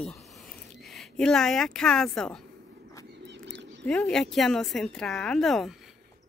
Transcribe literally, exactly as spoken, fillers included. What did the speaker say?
E lá é a casa, ó. Viu? E aqui é a nossa entrada, ó.